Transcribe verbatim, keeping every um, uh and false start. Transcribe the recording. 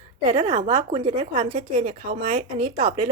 แต่ถ้าถามว่าคุณจะได้ความชัดเจนจากเขาไหม อันนี้ตอบได้